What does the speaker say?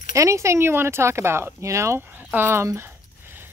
Anything you want to talk about, you know?